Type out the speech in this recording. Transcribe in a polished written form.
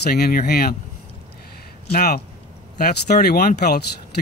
In your hand. Now, that's 31 pellets to